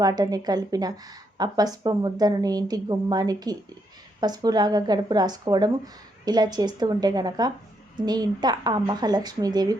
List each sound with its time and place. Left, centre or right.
0.0 s a woman's voice: centre